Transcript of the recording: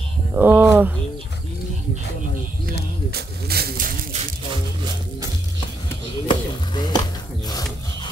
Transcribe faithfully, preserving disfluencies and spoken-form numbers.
Ờ.